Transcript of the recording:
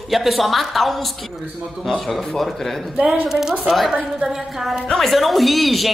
E a pessoa matar o mosquito. Mano, você matou o Nossa, joga fora, credo. É, joguei em você que tava rindo da minha cara. Não, mas eu não ri, gente.